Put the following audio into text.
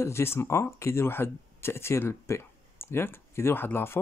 الجسم A كيدير واحد التأثير ل P، ياك؟ كيدير واحد la.